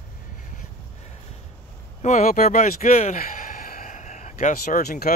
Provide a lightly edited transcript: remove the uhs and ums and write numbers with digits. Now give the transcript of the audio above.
Anyway, I hope everybody's good. Got a surge in